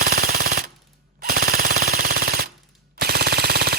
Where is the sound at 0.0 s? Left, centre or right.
Right.